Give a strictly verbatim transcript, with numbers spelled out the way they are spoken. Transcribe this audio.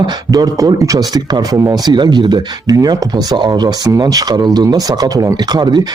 dört gol üç asistlik performansıyla girdi. Dünya Kupası arasından çıkarıldığında sakat olan Icardi.